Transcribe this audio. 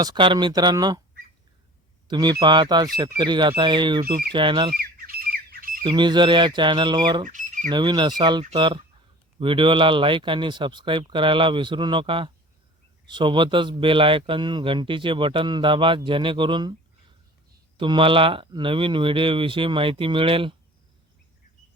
नमस्कार मित्रांनो, तुम्ही पाहता शेतकरी गाथा हे यूट्यूब चॅनल. तुम्ही जर या चॅनलवर नवीन असाल तर व्हिडिओला लाईक आणि सबस्क्राईब करायला विसरू नका. सोबतच बेल आयकन घंटीचे बटन दाबा, जेणेकरून तुम्हाला नवीन व्हिडिओविषयी माहिती मिळेल.